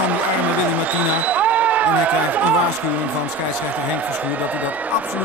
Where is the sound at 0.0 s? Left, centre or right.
Right.